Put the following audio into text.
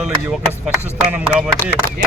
ఈ ఒక ఫస్ట్ స్థానం కాబట్టి.